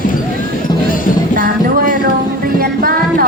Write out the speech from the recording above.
ตามด้วยโรงเรียนบ้านหน